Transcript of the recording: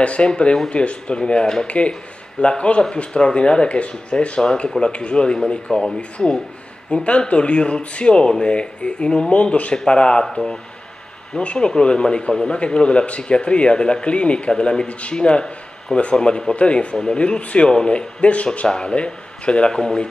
È sempre utile sottolinearlo che la cosa più straordinaria che è successo anche con la chiusura dei manicomi fu intanto l'irruzione in un mondo separato, non solo quello del manicomio, ma anche quello della psichiatria, della clinica, della medicina come forma di potere in fondo, l'irruzione del sociale, cioè della comunità.